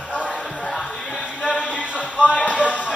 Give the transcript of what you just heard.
Even if you never use a flag,